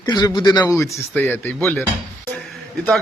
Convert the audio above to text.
Каже, буде на вулиці стояти, і бойлер. І так.